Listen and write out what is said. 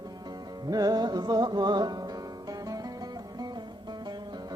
Ne zaman?